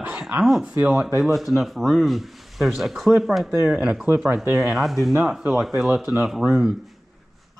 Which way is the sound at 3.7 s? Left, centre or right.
Centre.